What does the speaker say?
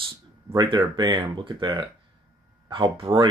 Right there, bam, look at that. How bright.